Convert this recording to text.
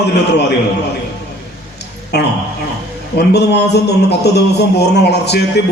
അതിന്റെ ഉത്തരവാദികൾ ആണോ? 9 മാസം 10 ദിവസം പൂർണ്ണ വളർച്ചയെത്തി.